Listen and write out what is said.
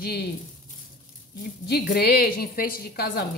De igreja, enfeite de casamento.